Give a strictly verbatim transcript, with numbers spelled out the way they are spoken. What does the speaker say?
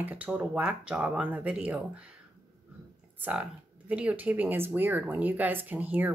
Like a total whack job on the video. It's, uh, videotaping is weird when you guys can hear.